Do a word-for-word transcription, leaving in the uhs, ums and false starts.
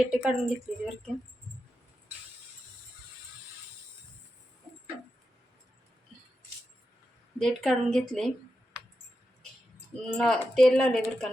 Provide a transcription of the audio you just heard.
देठ काढून घेतली बरं का. देठ काढून घेतले, न तेल लावले बरं का.